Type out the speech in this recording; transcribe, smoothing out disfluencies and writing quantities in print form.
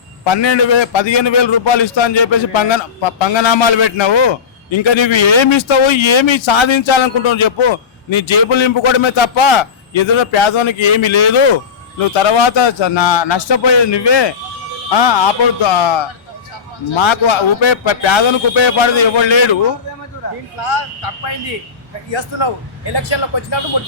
12,000 15,000 రూపాయలు ఇస్తా అని చెప్పేసి పంగనామాలు పెట్టినావు. ఇంకా నువ్వు ఏమి ఇస్తావో, ఏమి సాధించాలనుకుంటున్నావు చెప్పు. నీ జేబులు నింపుకోవడమే తప్ప ఎదురు పేదోనికి ఏమీ లేదు. నువ్వు తర్వాత నష్టపోయేది నువ్వే. అప్పుడు మాకు పేదోనికి ఉపయోగపడేది ఎవడు లేడు. దీంట్లో తప్పైంది చేస్తున్నావు. ఎలక్షన్లకు వచ్చినప్పుడు.